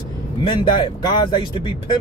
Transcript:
Guys that used to be pimps.